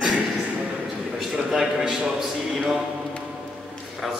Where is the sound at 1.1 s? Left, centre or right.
Centre.